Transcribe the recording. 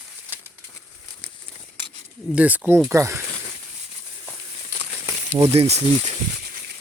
Дисковка в один слід.